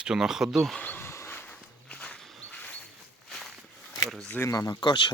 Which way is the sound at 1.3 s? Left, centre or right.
Left.